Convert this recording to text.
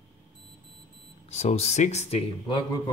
So 60 blood glucose.